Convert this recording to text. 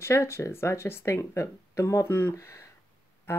Churches. I just think that the modern